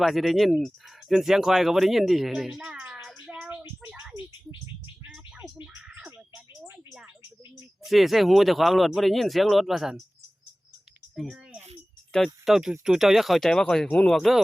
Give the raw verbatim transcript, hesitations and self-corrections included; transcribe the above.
ว่าสิได้ยินจนเสียงคอยก็บ่ได้ยินดินี่ หน้าแววพุ่นเอ้ย มาเจ้าพุ่นอ้าว่าซั่นโอ้ยอีหล่าเอ้ยบ่ได้ยิน สิใส่หูเจ้าของรถบ่ได้ยินเสียงรถว่าซั่น ก็เลยอั่น เจ้าเจ้าตู่เจ้าอย่าเข้าใจว่าข่อยหูหนวกเด้อ